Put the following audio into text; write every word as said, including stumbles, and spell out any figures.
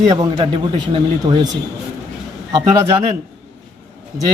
এবং এটা ডেপুটেশনে মিলিত হয়েছি। আপনারা জানেন যে।